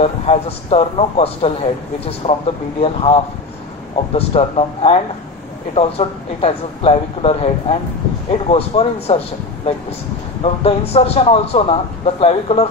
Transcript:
Has a sternocostal head, which is from the medial half of the sternum, and it has a clavicular head, and it goes for insertion like this. Now the insertion also, the clavicular